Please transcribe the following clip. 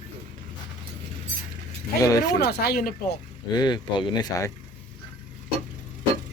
ใครจะไปรู้เนาะสายอยู่ในปลอก เออปลอกอยู่ในสาย